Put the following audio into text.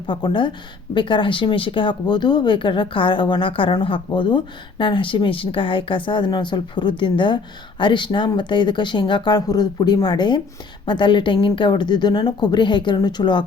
ಹಾಕೊಂಡು ಬೇಕಾದ್ರೆ ಹಸಿಮೆಣ್ಸಿನ್ಕಾಯಿ ಹಾಕ್ಬೋದು, ಬೇಕಾದ್ರೆ ಖಾರ ಒಣ ಖಾರನೂ ಹಾಕ್ಬೋದು. ನಾನು ಹಸಿಮೆಣ್ಸಿನ್ಕಾಯಿ ಹಾಕಿ ಅದನ್ನು ಒಂದು ಸ್ವಲ್ಪ ಹುರಿದಿಂದ ಅರಿಶಿನ ಮತ್ತು ಇದಕ್ಕೆ ಶೇಂಗಾ ಕಾಳು ಹುರಿದು ಪುಡಿ ಮಾಡಿ ಮತ್ತು ಅಲ್ಲಿ ತೆಂಗಿನಕಾಯಿ ಹೊಡೆದಿದ್ದು ನಾನು ಕೊಬ್ಬರಿ ಹಾಕಿರೂ ಚಲೋ.